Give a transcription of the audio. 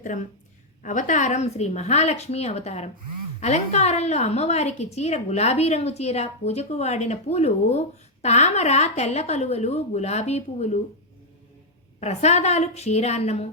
అవతారం శ్రీ మహాలక్ష్మి అవతారం. అలంకారంలో అమ్మవారికి చీర గులాబీ రంగు చీర, పూజకు వాడిన పూలు తామర, తెల్ల కలువలు, గులాబీ పువ్వులు, ప్రసాదాలు క్షీరాన్నము.